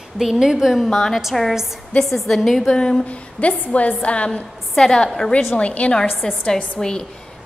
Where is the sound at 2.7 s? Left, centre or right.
Centre.